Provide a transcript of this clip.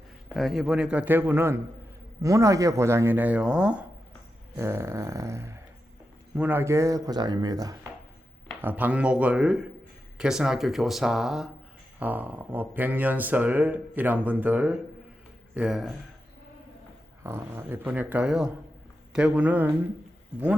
이 보니까 대구는 문학의 고장이네요. 예, 문학의 고장입니다. 박목월, 계성학교 교사, 뭐 백년설 이란 분들, 예, 보니까요. 대구는